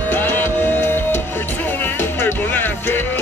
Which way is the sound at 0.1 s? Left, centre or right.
Left.